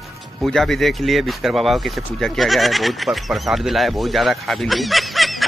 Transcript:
पूजा भी देख लिए, विश्वकर्मा बाबा कैसे पूजा किया गया है। बहुत प्रसाद भी लाए, बहुत ज़्यादा खा भी लिए।